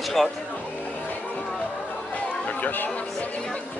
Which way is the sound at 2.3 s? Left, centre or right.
Left.